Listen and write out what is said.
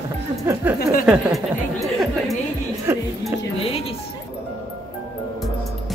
ネギ。